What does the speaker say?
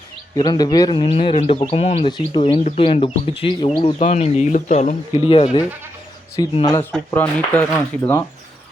இரண்டு பேர் நின்று ரெண்டு பக்கமும் அந்த சீட்டு end to end பிடிச்சி எவ்வளோ தான் நீங்கள் இழுத்தாலும் கிழியாது. சீட்டு நல்லா சூப்பராக நீட்டான சீட்டு தான்.